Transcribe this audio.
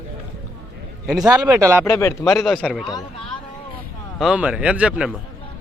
ఎన్నిసార్లు పెట్టాలి? అప్పుడే పెడితే మరి ఒకసారి పెట్టాలి. మరి ఎంత చెప్పినమ్మా?